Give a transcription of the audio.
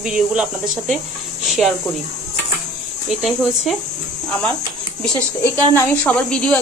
ভিডিওগুলো আপনাদের সাথে শেয়ার করি। এটাই হচ্ছে আমার বিশেষ, এই কারণে আমি সবার ভিডিও।